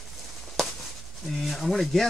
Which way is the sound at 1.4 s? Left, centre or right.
Centre.